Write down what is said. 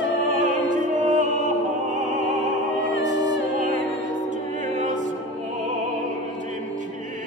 Sankt Johannes sein, der soll dem Kind.